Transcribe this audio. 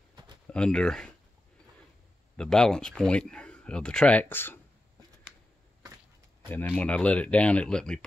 under the balance point of the tracks. And then when I let it down, it let me